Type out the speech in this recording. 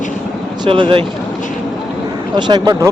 চলে যাই। অবশ্য একবার।